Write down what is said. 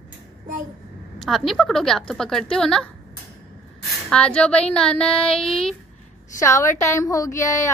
नहीं। आप नहीं पकड़ोगे? आप तो पकड़ते हो ना। आ जाओ भाई नाना, शावर टाइम हो गया है।